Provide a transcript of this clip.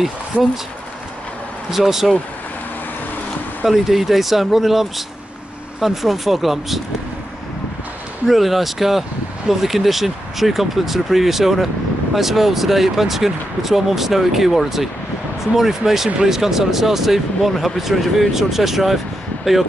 Front there's also LED daytime running lamps and front fog lamps. Really nice car, lovely condition, true compliment to the previous owner. And it's available today at Pentagon with 12 months no EQ warranty. For more information, please contact the sales team. I'm more than happy to arrange a viewing or test drive at your